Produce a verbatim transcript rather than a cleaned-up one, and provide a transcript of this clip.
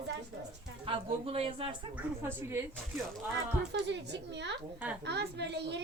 Yazarsanız çıkar. Ha, Google'a yazarsak kuru fasulye çıkıyor. Aa. Ha, kuru fasulye çıkmıyor. Ha. Ama böyle yeri.